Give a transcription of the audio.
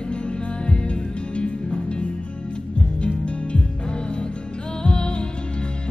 In my room, all alone.